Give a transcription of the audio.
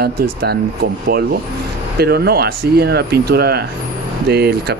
Están con polvo, pero no, así viene la pintura del Capitán.